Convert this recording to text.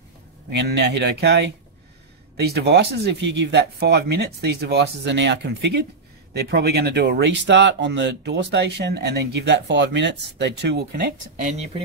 We're going to now hit OK. These devices, if you give that 5 minutes, these devices are now configured. They're probably going to do a restart on the door station and then give that 5 minutes. They two will connect and you're pretty